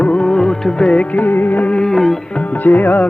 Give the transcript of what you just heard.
উঠবে কি যে।